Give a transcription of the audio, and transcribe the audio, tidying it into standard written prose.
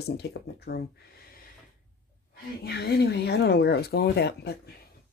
Doesn't take up much room. Yeah, anyway, I don't know where I was going with that, but.